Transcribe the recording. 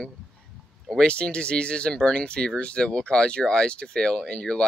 Wasting diseases and burning fevers that will cause your eyes to fail and your life.